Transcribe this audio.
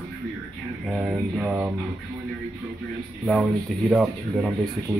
and allowing it to heat up, and then I'm basically